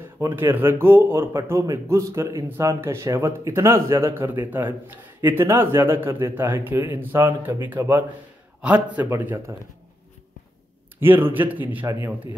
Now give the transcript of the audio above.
उनके रगों और पटों में घुस कर इंसान का शहवत इतना ज़्यादा कर देता है, इतना ज़्यादा कर देता है कि इंसान कभी कभार हद से बढ़ जाता है। ये रुजत की निशानियाँ होती है।